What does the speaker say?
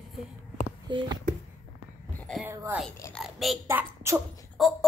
Why did I make that choice? Oh.